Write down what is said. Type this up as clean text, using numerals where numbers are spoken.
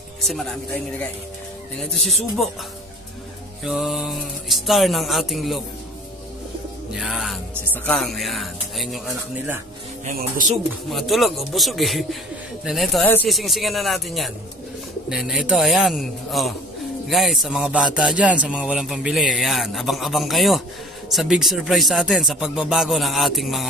Kasi marami tayong nilagay. Then ito si Subo. Yung star ng ating loop. Yan, si Sakang, ayan. Ayan yung anak nila. Ayan, mga busog, mga tulog, oh, busog eh. Then ito, ayan, sisingsingan na natin yan. Then ito, ayan, oh. Guys, sa mga bata dyan, sa mga walang pambili, ayan, abang-abang kayo sa big surprise sa atin, sa pagbabago ng ating mga